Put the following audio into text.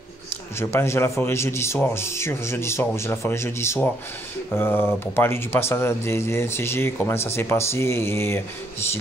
Je pense que je la ferai jeudi soir, je suis sûr jeudi soir, oui, je la ferai jeudi soir pour parler du passage des NCG, comment ça s'est passé et si.